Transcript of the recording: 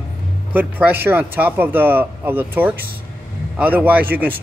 Put pressure on top of the Torx. Otherwise, you can.